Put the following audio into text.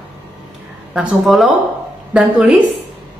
Langsung follow dan tulis.